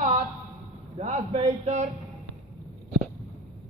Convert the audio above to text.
Dat is beter.